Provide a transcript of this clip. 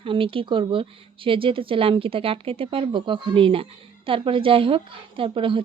আমি কি করব? সে যেতে চাইলে আমি কি তাকে আটকাইতে পারবো? কখনোই না। তারপরে যাই হোক, তারপরে।